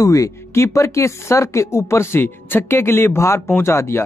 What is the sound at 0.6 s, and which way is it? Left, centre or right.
Speech, left.